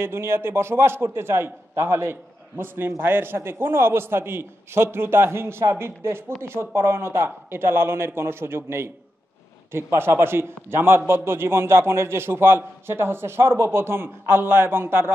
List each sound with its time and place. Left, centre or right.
0.0 s a man's voice: right